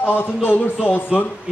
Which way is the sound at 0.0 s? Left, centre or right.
Left.